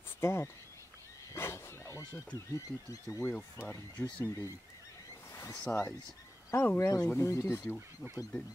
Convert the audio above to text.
It's dead. Yes, also to hit it, it's a way of reducing the size. Oh, really? Because when you hit it, you look at the,